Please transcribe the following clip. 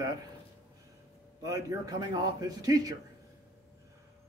That, but you're coming off as a teacher.